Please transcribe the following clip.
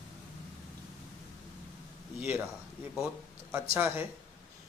ये रहा, ये बहुत अच्छा है।